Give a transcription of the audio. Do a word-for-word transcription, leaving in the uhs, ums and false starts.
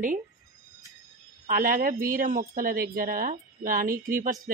అలాగే బీర మొక్కల దగ్గర కానీ క్రీపర్స్.